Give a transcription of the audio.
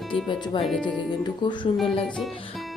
দেখতেই পাচ্ছ বাইরে থেকে কিন্তু খুব সুন্দর লাগছে।